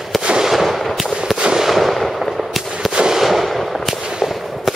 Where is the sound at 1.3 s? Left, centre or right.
Centre.